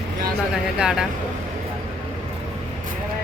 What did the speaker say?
बघा ह्या गाडा.